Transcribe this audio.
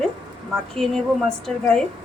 মাখিয়ে নেব মাছটার গায়ে।